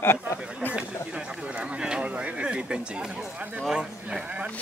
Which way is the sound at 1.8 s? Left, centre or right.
Centre.